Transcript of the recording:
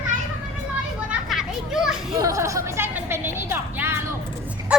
ทำไมมันลอยอยู่บนอากาศได้ด้วย ไม่ใช่ มันเป็นไอ้นี่ดอกหญ้าลูก